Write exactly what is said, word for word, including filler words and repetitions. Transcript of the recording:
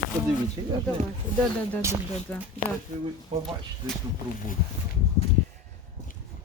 Подивіться, Ну, давайте. Да, да, да, да, да, да, да. Якщо ви побачите ту трубу.